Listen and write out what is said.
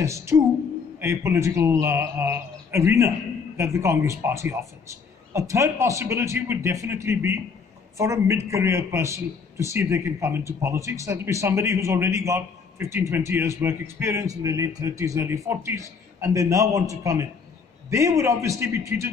To a political arena that the Congress Party offers. A third possibility would definitely be for a mid-career person to see if they can come into politics. That will be somebody who's already got 15, 20 years work experience in their late 30s, early 40s, and they now want to come in. They would obviously be treated